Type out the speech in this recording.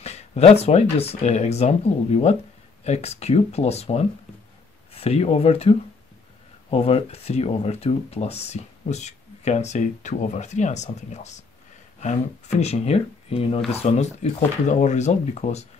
That's why this example will be what? X cubed plus 1, 3 over 2 over 3 over 2 plus c, which you can say 2 over 3 and something else. I'm finishing here. You know, this one is equal to our result because.